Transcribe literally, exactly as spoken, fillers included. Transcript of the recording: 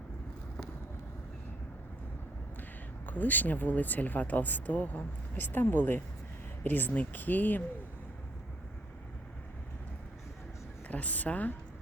Колишня вулиця Льва Толстого. Ось там були різники. Краса.